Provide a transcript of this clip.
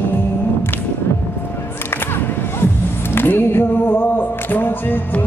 你和我同时。